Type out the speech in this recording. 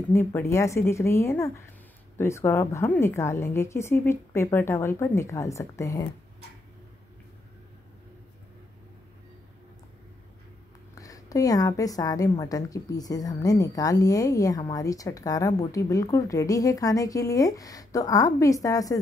कितनी बढ़िया सी दिख रही है ना। तो इसको अब हम निकाल लेंगे, किसी भी पेपर टॉवल पर निकाल सकते हैं। तो यहाँ पे सारे मटन के पीसेस हमने निकाल लिए। ये हमारी चटखारा बोटी बिल्कुल रेडी है खाने के लिए। तो आप भी इस तरह से।